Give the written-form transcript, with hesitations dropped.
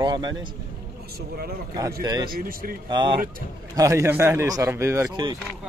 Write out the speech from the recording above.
معليش. صور على روحك. تعيش. نشري. هيا معليش، ربي يبارك فيك.